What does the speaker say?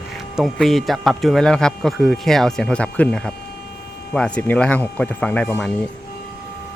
ตรง pre จะปรับจูนไว้แล้วนะครับ ก็คือแค่เอาเสียงโทรศัพท์ขึ้นนะครับ ว่า 10 นิ้ว156 ก็จะฟังได้ประมาณนี้